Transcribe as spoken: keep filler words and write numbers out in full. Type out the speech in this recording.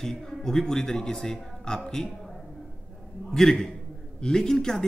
थी वो भी पूरी तरीके से आपकी गिर गई। लेकिन क्या